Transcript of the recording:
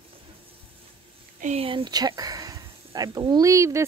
And check, I believe this